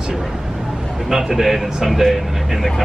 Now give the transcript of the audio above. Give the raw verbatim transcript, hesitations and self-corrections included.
Room. If not today, then someday in the, in the coming.